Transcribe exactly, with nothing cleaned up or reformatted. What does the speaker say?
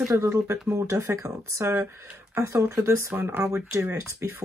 It a little bit more difficult. So I thought for this one I would do it before.